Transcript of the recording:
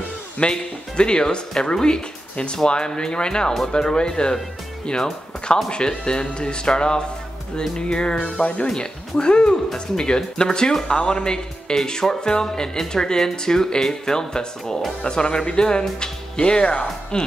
Make videos every week. Hence why I'm doing it right now. What better way to, you know, accomplish it than to start off the new year by doing it. Woohoo! That's gonna be good. Number two, I wanna make a short film and enter it into a film festival. That's what I'm gonna be doing. Yeah!